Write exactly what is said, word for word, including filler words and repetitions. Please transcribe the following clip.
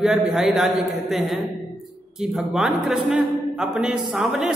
बिहारी लाल जी कहते हैं कि भगवान कृष्ण अपने सांवले।